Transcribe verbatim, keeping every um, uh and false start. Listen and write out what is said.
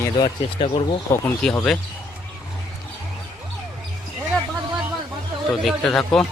দেওয়ার চেষ্টা করব কখন কি হবে, তো দেখতে থাকো।